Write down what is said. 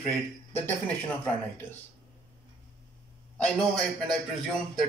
The definition of rhinitis. I know and I presume that